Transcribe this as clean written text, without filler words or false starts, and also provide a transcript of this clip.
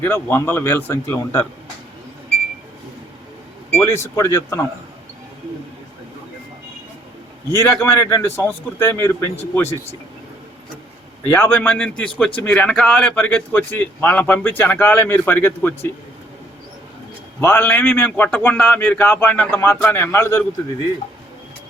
దగ్గర వందల వేల సంఖ్యలో ఉంటారు. పోలీసుకు కూడా చెప్తున్నాం, ఈ రకమైనటువంటి సంస్కృతే మీరు పెంచి పోషించి 50 మందిని తీసుకొచ్చి మీరు వెనకాలే పరిగెత్తుకొచ్చి వాళ్ళని పంపించి వెనకాలే మీరు పరిగెత్తుకొచ్చి వాళ్ళనేమి మేము కొట్టకుండా మీరు కాపాడినంత మాత్రాన్ని ఎన్నాళ్ళు జరుగుతుంది ఇది?